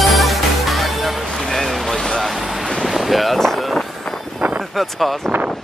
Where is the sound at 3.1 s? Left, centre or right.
Centre.